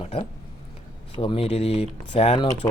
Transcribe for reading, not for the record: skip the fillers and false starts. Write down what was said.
So మీరు ఇది fan.